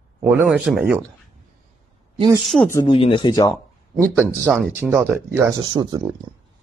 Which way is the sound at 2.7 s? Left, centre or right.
Left.